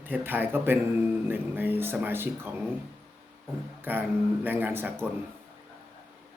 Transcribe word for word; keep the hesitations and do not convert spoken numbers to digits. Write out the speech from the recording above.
ประเทศไทยก็เป็นหนึ่งในสมาชิกของ องค์การแรงงานสากล